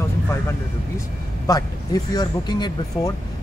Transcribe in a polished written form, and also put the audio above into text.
500 rupees. But if you are booking it before,